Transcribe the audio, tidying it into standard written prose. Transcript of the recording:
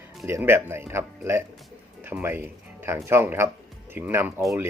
เหรียญแบบไหนครับ และ ทำไมทางช่องนะครับ ถึงนำเอาเหรียญ